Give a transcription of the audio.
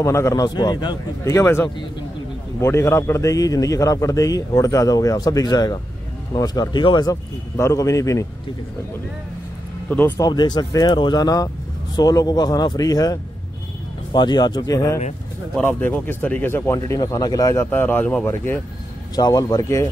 मना करना उसको आप, ठीक है भाई साहब? बॉडी खराब कर देगी, जिंदगी खराब कर देगी, रोड पे आ जाओगे आप, सब बिक जाएगा। नमस्कार, ठीक है भाई साहब, दारू कभी नहीं पीनी। ठीक है। बिल्कुल। तो दोस्तों आप देख सकते हैं रोजाना 100 लोगों का खाना फ्री है। पाजी आ चुके हैं और आप देखो किस तरीके से क्वांटिटी में खाना खिलाया जाता है, राजमा भर के, चावल भर के।